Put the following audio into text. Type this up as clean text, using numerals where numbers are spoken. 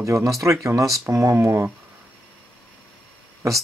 Делать настройки у нас, по-моему,